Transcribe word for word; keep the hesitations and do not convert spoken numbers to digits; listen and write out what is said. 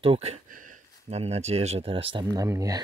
Tuk. Mam nadzieję, że teraz tam na mnie.